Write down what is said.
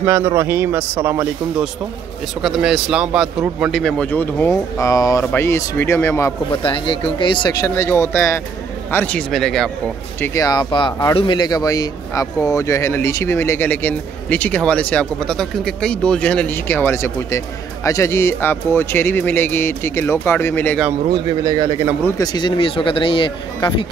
रहीम। अस्सलाम वालेकुम दोस्तों, इस वक्त मैं इस्लामाबाद फ्रूट मंडी में मौजूद हूँ और भाई इस वीडियो में हम आपको बताएंगे, क्योंकि इस सेक्शन में जो होता है हर चीज़ मिलेगा आपको, ठीक है। आप आड़ू मिलेगा भाई, आपको जो है ना लीची भी मिलेगा, लेकिन लीची के हवाले से आपको बताता हूँ क्योंकि कई दोस्त जो है ना लीची के हवाले से पूछते हैं। अच्छा जी, आपको चेरी भी मिलेगी, ठीक है, लो कार्ड भी मिलेगा, अमरूद भी मिलेगा, लेकिन अमरूद का सीज़न भी इस वक्त नहीं है, काफ़ी।